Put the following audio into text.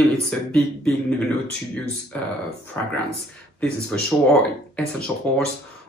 It's a big, big no-no to use fragrance. This is for sure, essential oils.